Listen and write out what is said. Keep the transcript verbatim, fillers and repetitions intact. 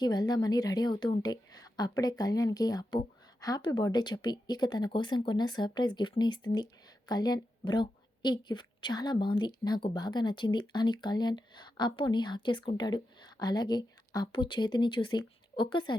వెళ్దామని రెడీ అవుతూ ఉంటే అప్పుడే కళ్యాణ్కి అప్పు హ్యాపీ బర్త్డే చెప్పి ఇక తన కోసం కొన్న సర్ప్రైజ్ గిఫ్ట్ని ఇస్తుంది. కళ్యాణ్, బ్రో ఈ గిఫ్ట్ చాలా బాగుంది, నాకు బాగా నచ్చింది అని కళ్యాణ్ అప్పుని హక్ చేసుకుంటాడు. అలాగే అప్పు చేతిని చూసి ఒక్కసారి.